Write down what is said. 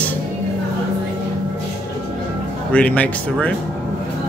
Really makes the room.